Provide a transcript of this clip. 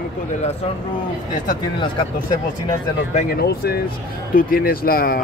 De la sunroof, esta tiene las 14 bocinas de los Bang & Olufsen. Tú tienes la